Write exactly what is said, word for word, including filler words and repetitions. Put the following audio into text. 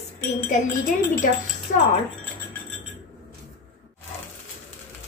Sprinkle little bit of salt.